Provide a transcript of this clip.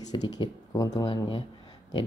Sedikit keuntungannya.